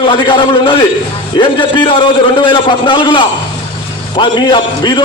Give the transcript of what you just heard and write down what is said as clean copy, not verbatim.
అధికారంలో ఉన్నది. ఏం చెప్పారు ఆ రోజు 2014లో? మీ బీద